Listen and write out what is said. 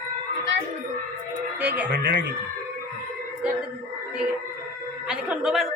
ते घ्या. भंडारा घे. त्यात ते घ्या. आणि खंडोबा.